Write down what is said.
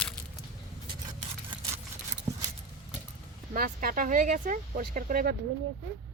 মাছ কাটা হয়ে গেছে, পরিষ্কার করে এবার ধুয়ে নিয়েছি।